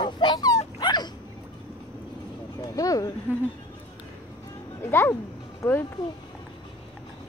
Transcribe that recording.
Is that bird poop?